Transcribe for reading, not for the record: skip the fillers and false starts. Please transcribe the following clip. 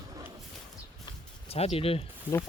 자리를 놓고.